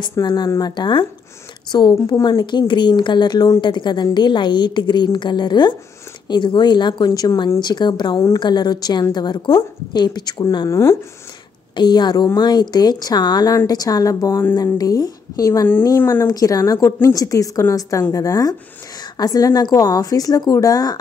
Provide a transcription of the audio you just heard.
వేస్తున్నాను అనమాట. సోంపు మనకి గ్రీన్ కలర్లో ఉంటుంది కదండి, light green colour. ఇదిగో ఇలా కొంచెం మంచిగా బ్రౌన్ కలర్ వచ్చేంత వరకు వేయించుకున్నాను. ఈ అరోమా అయితే చాలా అంటే చాలా బాగుందండి. ఇవన్నీ మనం కిరాణా కొట్టు నుంచి తీసుకొని వస్తాం కదా. అసలు నాకు ఆఫీస్లో కూడా